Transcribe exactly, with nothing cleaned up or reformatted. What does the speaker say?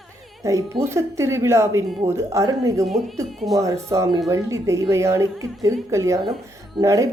தைப்பூசத் திருவிழாவின் போது அருள்மிகு முத்துக்குமாரசாமி வள்ளி தெய்வ யானைக்கு திருக்கல்யாணம் நடைபெற்றது.